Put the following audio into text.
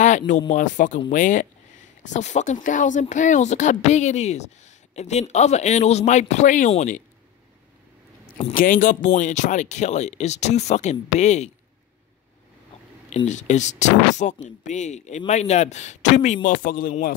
No motherfucking where. It's a fucking 1,000 pounds. Look how big it is. And then other animals might prey on it. Gang up on it and try to kill it. It's too fucking big. And it's too fucking big. It might not, too many motherfuckers in one.